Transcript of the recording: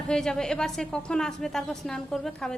হয়ে যাবে। এবার সে কখন আসবে, তারপর স্নান করবে, খাবে।